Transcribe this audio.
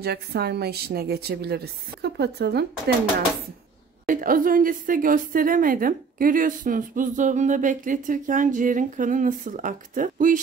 Ancak sarma işine geçebiliriz. Kapatalım, demlensin. Evet, az önce size gösteremedim. Görüyorsunuz buzdolabında bekletirken ciğerin kanı nasıl aktı. Bu